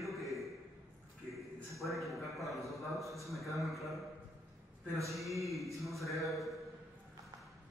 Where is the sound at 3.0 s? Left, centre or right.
Right.